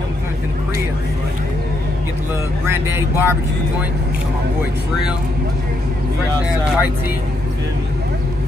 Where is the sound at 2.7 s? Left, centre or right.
Centre.